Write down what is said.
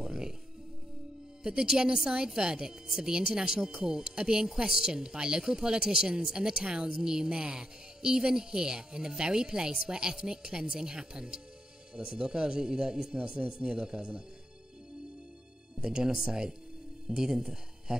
For me. But the genocide verdicts of the International Court are being questioned by local politicians and the town's new mayor, even here in the very place where ethnic cleansing happened. Da se dokaže I da istina o Srebrenici nije dokazana. The genocide didn't